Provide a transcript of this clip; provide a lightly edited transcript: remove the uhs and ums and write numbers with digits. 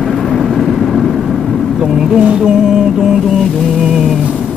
Dung dung dung dung dung dung.